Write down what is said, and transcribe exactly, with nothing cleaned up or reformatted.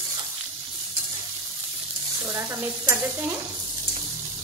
थोड़ा सा मिक्स कर देते हैं।